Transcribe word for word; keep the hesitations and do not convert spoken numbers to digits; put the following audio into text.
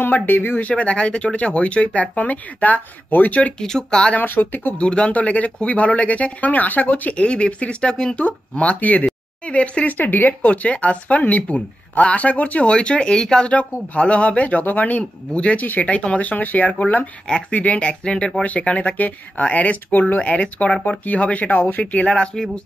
প্রথমবার ডেবিউ হিসেবে দেখা যেতে চলেছে হইচই প্ল্যাটফর্মে। তা হইচইয়ের কিছু কাজ আমার সত্যি খুব দুর্দান্ত লেগেছে, খুবই ভালো লেগেছে। আমি আশা করছি এই ওয়েব সিরিজটাও কিন্তু মাতিয়ে দেবে। এই ওয়েব সিরিজটা ডিরেক্ট করছে আসফান নিপুণ। আর আশা করছি হইচইয়ের এই কাজটাও খুব ভালো হবে। যতখানি বুঝেছি সেটাই তোমাদের সঙ্গে শেয়ার করলাম। অ্যাক্সিডেন্ট, অ্যাক্সিডেন্টের পরে সেখানে তাকে অ্যারেস্ট করলো, অ্যারেস্ট করার পর কী হবে সেটা অবশ্যই ট্রেলার আসলেই বুঝতে।